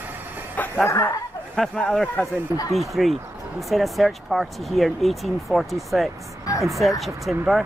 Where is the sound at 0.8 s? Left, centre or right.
Left.